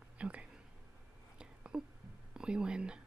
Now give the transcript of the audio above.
Okay. Oh, we win.